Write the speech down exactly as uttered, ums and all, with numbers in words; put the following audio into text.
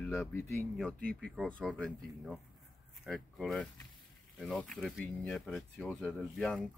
Il vitigno tipico sorrentino. Eccole le nostre pigne preziose del bianco.